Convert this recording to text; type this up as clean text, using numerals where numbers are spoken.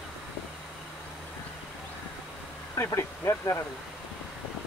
இப்படி இப்படி நேருக்கு நேரம் எடுங்க.